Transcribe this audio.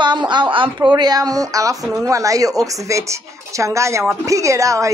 Au Amprolium, alafu nunua na hiyo Oxyvet, changanya, wapige dawa.